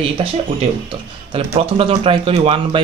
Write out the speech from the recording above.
8 আসে ওইটাই উত্তর। তাহলে প্রথমটা যখন ট্রাই করি 1 বাই